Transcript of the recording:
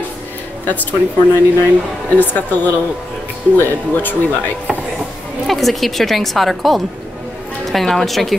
That's $24.99, and it's got the little lid, which we like. Yeah, because it keeps your drinks hot or cold, depending on which drink you